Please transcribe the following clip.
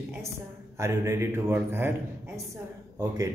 Yes, sir. Are you ready to work hard? Yes, sir. Okay.